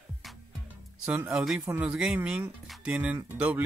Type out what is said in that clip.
Son audífonos gaming, tienen doble